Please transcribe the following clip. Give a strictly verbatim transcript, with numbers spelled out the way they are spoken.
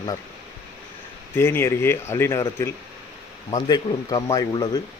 தேனி அருகே அல்லிநகரத்தில் மந்தைக்குளம் கண்மாய் உள்ளது.